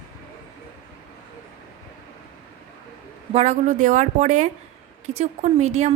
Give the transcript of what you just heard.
বড়াগুলো দেওয়ার পরে কিছুক্ষণ মিডিয়াম